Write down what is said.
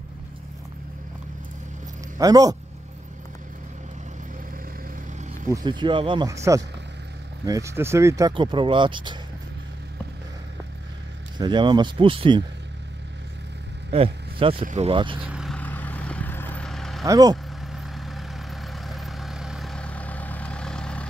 Ajmo! Spustit ću ja vama sad. Nećete se vi tako provlačiti. Sad ja vama spustim. E, sad se provlačite. Ajmo!